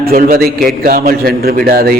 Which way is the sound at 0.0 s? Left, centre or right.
Right.